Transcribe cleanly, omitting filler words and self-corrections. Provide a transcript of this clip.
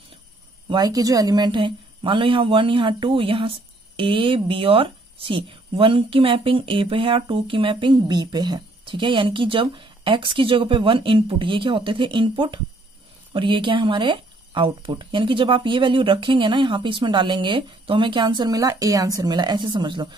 Y के जो element हैं, मान लो यहाँ 1, यहाँ 2, यहाँ ए, बी और सी। 1 की मैपिंग ए पे है और 2 की मैपिंग बी पे है, ठीक है। यानी कि जब x की जगह पे 1 इनपुट, ये क्या होते थे इनपुट, और ये क्या है हमारे आउटपुट। यानी कि जब आप ये वैल्यू रखेंगे ना यहाँ पे इसमें डालेंगे तो हमें क्या आंसर मिला, ए आंसर मिला, ऐसे समझ लो।